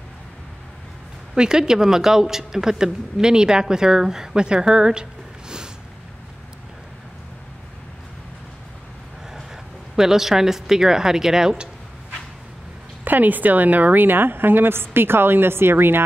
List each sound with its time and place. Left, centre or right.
1.3 s speech: centre
9.9 s speech: centre
13.0 s speech: right